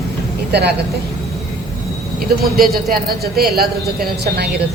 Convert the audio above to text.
ಈ ಥರ ಆಗುತ್ತೆ. ಇದು ಮುದ್ದೆ ಜೊತೆ, ಅನ್ನದ ಜೊತೆ, ಎಲ್ಲದ್ರ ಜೊತೆನೂ ಚೆನ್ನಾಗಿರುತ್ತೆ.